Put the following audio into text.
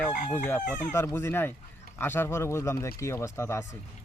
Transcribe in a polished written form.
বুঝে প্রথম তো আর বুঝি নাই, আসার পরে বুঝলাম যে কী অবস্থাতে আছি।